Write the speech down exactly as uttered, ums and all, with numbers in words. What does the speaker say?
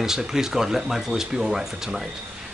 And say, please God, let my voice be all right for tonight.